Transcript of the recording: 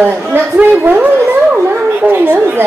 Not very well, you know, not everybody knows that.